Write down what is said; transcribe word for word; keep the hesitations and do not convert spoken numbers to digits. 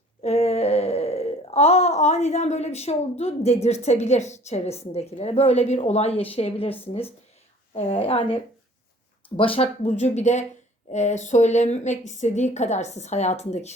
Ee, aa aniden böyle bir şey oldu dedirtebilir çevresindekilere. Böyle bir olay yaşayabilirsiniz. Ee, yani Başak Burcu bir de e, söylemek istediği kadar siz hayatındaki